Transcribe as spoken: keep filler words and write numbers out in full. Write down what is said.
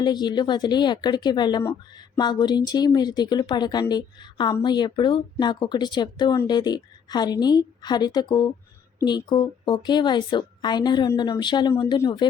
ఇల్లు వదిలి ఎక్కడికి వెళ్ళము. మా గురించి మీరు దిగులు పడకండి. ఆ అమ్మ ఎప్పుడూ నాకు ఒకటి చెప్తూ ఉండేది, హరిణి, హరితకు నీకు ఒకే వయసు అయినా రెండు నిమిషాల ముందు నువ్వే.